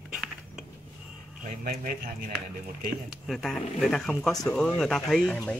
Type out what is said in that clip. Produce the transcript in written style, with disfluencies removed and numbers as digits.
Mấy thang như này là được 1 ký. Người ta không có sữa, người ta thấy. Hai mấy.